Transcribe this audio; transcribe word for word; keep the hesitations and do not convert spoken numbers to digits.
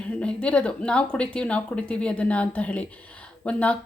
ಇದಿರೋದು, ನಾವು ಕುಡಿತೀವಿ ನಾವು ಕುಡಿತೀವಿ ಅದನ್ನು ಅಂತ ಹೇಳಿ ಒಂದು ನಾಲ್ಕು.